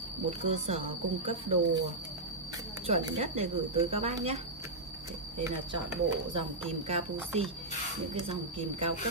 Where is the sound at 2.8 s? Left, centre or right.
Centre.